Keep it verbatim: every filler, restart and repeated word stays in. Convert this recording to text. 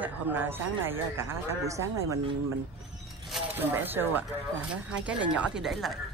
Hôm nay sáng nay cả cả buổi sáng nay mình mình mình bẻ sâu ạ. À. Đó, hai cái này nhỏ thì để lại.